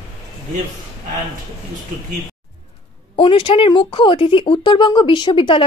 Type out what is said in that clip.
Gave and used to give. অনুষ্ঠানের মুখ্য অতিথি উত্তরবঙ্গ বিশ্ববিদ্যালয়।